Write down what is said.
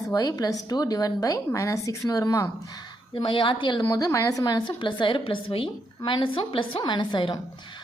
Y plus 2 divide by minus 6னு வருமா? இது மாற்றி எழுதும் போது மைனஸும் மைனஸும் ப்ளஸ் ஆயிரும், ப்ளஸ் ஒய். மைனஸும் ப்ளஸ்ஸும் மைனஸ் ஆயிரும்.